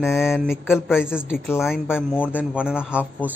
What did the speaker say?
Nickel prices declined by more than 1.5%